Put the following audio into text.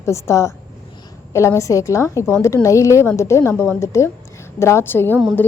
பிஸ்தா எல்லாமே சேர்க்கலாம். இப்போ வந்துட்டு நெய்யிலே வந்துட்டு நம்ம வந்துட்டு திராட்சையும் முந்திரி.